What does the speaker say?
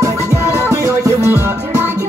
Gyara biyo himma.